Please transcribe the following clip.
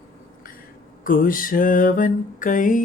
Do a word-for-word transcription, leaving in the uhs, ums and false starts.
കുശവൻ കൈ.